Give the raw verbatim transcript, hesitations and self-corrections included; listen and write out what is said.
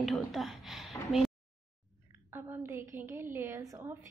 होता है। मेन अब हम देखेंगे लेयर्स ऑफ।